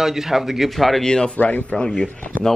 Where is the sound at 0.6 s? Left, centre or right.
Centre.